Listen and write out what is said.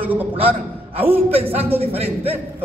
Popular, aún pensando diferente.